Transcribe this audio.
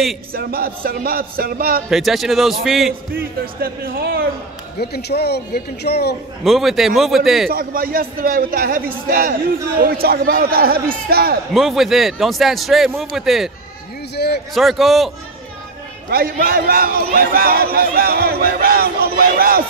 Set him up, set him up, set him up. Pay attention to those feet. Those feet, they're stepping hard. Good control, good control. Move with it, move with it. What did we talk about yesterday with that heavy step? What we talk about with that heavy step? Move with it. Don't stand straight. Move with it. Use it. Circle. Right, right, round, all the way round, all the way round, all the way round, all the way round.